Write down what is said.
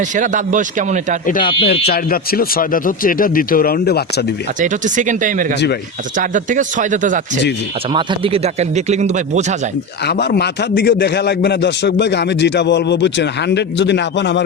সেরা দাঁত বয়স কেমন এটার? এটা আপনার 4 দাঁত ছিল, 6 দাঁত হচ্ছে, এটা দ্বিতীয় রাউন্ডে বাচ্চা দিবে। আচ্ছা, এটা হচ্ছে সেকেন্ড টাইমের গাড়ি। জি ভাই। আচ্ছা, 4 দাঁত থেকে 6 দাঁতে যাচ্ছে। জি। আচ্ছা, মাথার দিকে দেখলে কিন্তু ভাই বোঝা যায়। আমার মাথার দিকেও দেখা লাগবে না দর্শক ভাই, আমি যেটা বলবো বুঝছেন, 100 যদি না পান আমার।